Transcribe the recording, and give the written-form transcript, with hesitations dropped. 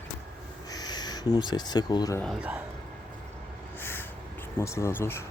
Şunu seçsek olur herhalde. Tutması da zor.